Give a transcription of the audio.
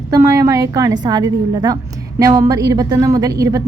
ശക്തമായ മഴയ്ക്കാണ് സാധ്യതയുള്ളത്. നവംബർ 21 മുതൽ